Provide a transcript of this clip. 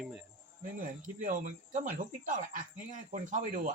ไม่เหมือน ไม่เหมือนคลิป reel มันก็เหมือนพวก TikTok แหละอะง่ายๆคนเข้าไปดูอะ